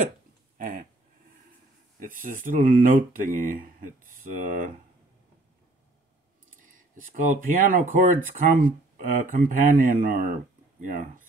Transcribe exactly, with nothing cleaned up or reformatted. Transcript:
It's this little note thingy. It's uh, it's called Piano Chords Com uh, Companion, or yeah.